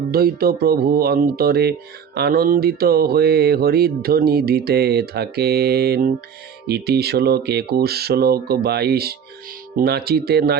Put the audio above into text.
অদ্বৈত প্রভু অন্তরে আনন্দিত হয়ে হরিধ্বনি দিতে থাকেন। ইতি শ্লোক 21, শ্লোক 22। নাচিতে।